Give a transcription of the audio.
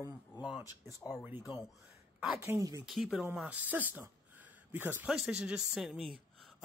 Launch, it's already gone. I can't even keep it on my system because PlayStation just sent me.